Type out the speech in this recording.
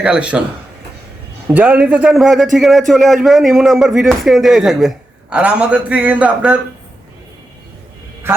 Collection. যারা নিতে চান ভাইদের ঠিকানায় চলে আসবেন, imo number video স্ক্রিনে দেওয়াই থাকবে। আর আমাদের থেকে কিন্তু আপনার।